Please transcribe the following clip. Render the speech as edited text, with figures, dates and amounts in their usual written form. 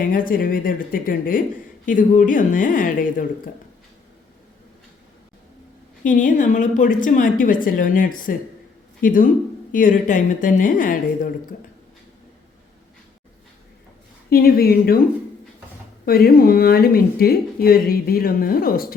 തേങ്ങ ചിരവിതെടുത്തിട്ടുണ്ട്. ഇതുകൂടി ഒന്ന് ആഡ് ചെയ്ത് കൊടുക്കുക. ഇനി നമ്മൾ പൊടിച്ച് മാറ്റി വെച്ചല്ലോ നട്ട്സ്, ഇതും ഈ ഒരു ടൈമിൽ തന്നെ ആഡ് ചെയ്ത് കൊടുക്കുക. ഇനി വീണ്ടും ഒരു 3-4 മിനിറ്റ് ഈ ഒരു രീതിയിലൊന്ന് റോസ്റ്റ്.